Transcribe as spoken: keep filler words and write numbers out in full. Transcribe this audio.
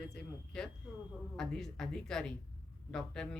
मुख्य हो, हो, हो. अधि अधिकारी डॉक्टर.